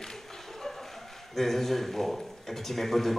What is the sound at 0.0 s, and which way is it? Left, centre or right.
Speech, centre.